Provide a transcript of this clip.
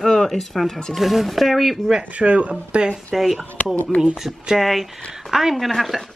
Oh, it's fantastic. So it's a very retro birthday for me today. I'm gonna have to